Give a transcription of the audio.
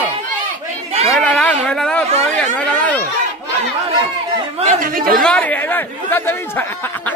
No le ha dado, no le ha dado todavía, no le ha dado. El Mari, el Mari, quítate, bicha.